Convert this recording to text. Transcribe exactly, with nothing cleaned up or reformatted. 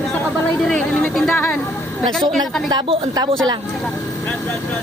Sa kabalay dire, kani may tindahan. Nagsu nagtabo, ang tabo sila.